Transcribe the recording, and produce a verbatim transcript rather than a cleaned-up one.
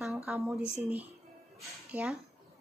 Tentang kamu di sini, ya.